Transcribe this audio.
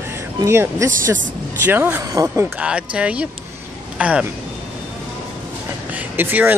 Yeah, this is just junk, I tell you. If you're in